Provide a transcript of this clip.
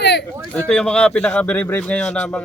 Ito yung mga pinaka-brave ngayon na mga